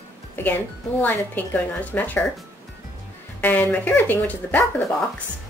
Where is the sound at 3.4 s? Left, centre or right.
Left.